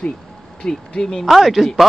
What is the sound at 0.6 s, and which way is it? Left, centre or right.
Speech, left.